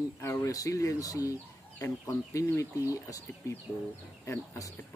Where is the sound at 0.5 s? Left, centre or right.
Left.